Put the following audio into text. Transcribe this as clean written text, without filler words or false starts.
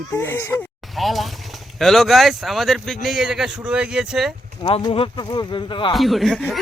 Hello guys, আমাদের picnic এই জায়গায় শুরু হয়ে গিয়েছে।